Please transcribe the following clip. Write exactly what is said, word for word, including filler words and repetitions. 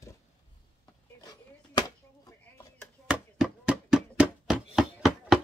If it is, he's in trouble. If it ain't, he's in trouble because the girl could be his fucked up anyway. I don't.